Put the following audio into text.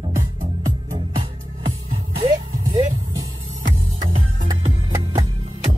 Yeah.